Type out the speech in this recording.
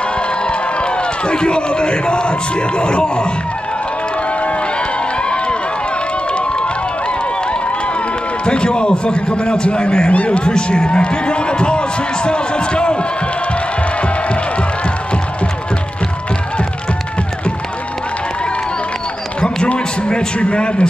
Thank you all very much. We have Goatwhore. Thank you all for fucking coming out tonight, man. We really appreciate it, man. Big round of applause for yourselves. Let's go. Come join Symmetry Madness.